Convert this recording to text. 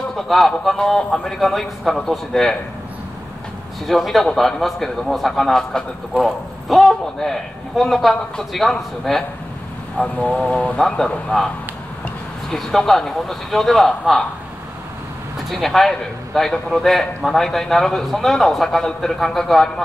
とか他のアメリカのいくつかの都市で市場を見たことありますけれども、魚扱ってるところ、どうもね、日本の感覚と違うんですよね。なんだろうな、築地とか日本の市場では、まあ、口に入る台所でまな板に並ぶ、そのようなお魚売ってる感覚があります。